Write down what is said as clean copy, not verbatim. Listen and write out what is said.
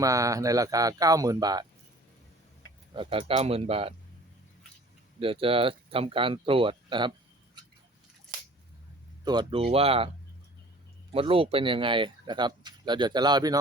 มาในราคา 90,000 บาท ราคา 90,000 บาท เดี๋ยวจะทำการตรวจนะครับ ตรวจดูว่า มดลูกเป็นยังไงนะครับ แล้วเดี๋ยวจะเล่าให้พี่น้อง